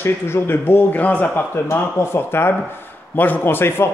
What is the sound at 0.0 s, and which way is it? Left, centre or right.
A man's voice, left.